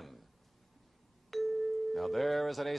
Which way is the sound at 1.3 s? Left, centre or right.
Centre.